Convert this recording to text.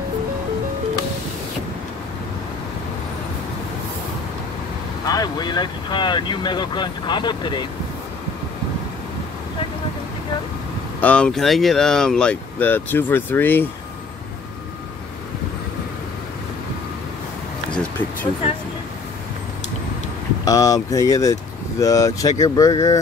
Hi, would you like to try our new Mega Crunch combo today? Can I get like the 2 for 3? It says pick 2 for 3. Can I get the checker burger?